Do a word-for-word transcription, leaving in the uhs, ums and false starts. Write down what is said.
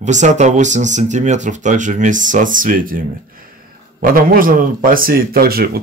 Высота восемьдесят сантиметров, также вместе с соцветиями. Потом можно посеять также вот.